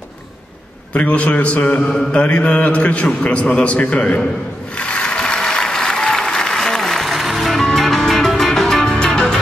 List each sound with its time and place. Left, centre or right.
0.9 s a man's voice: centre
4.7 s applause: centre
8.5 s music: centre